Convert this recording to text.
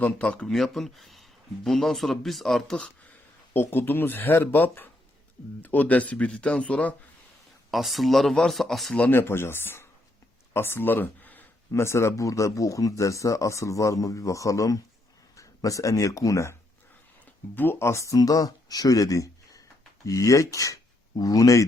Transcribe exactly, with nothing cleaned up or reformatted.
Takibini yapın. Bundan sonra biz artık okuduğumuz her bab, o dersi bitirdikten sonra asılları varsa asıllarını yapacağız. Asılları. Mesela burada bu okuduğumuz derse asıl var mı bir bakalım. Mesela en yekune. Bu aslında şöyleydi. Yek vuneydi.